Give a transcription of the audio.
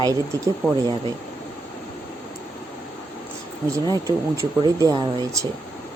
বাইরের দিকে পড়ে যাবে, ওই জন্য একটু উঁচু করে দেওয়া রয়েছে।